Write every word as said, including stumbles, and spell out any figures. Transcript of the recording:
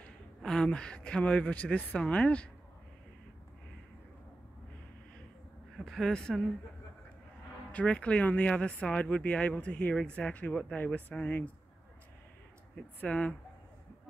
Um, come over to this side. A person directly on the other side would be able to hear exactly what they were saying. It's uh,